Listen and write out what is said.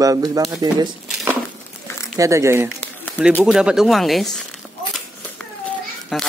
Bagus banget ya guys. Lihat aja ini. Beli buku dapat uang guys. Nah,